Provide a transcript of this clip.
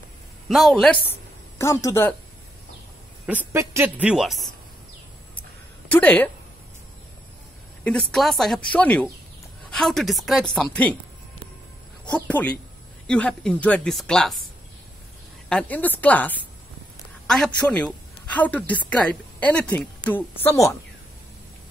Now let's come to the respected viewers. Today, in this class, I have shown you how to describe something. Hopefully, you have enjoyed this class. And in this class, I have shown you how to describe anything to someone.